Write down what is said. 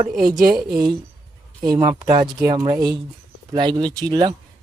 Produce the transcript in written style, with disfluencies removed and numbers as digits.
এই যে এই মাপটা আজকে আমরা এই প্লাইগুলো চিরলাম।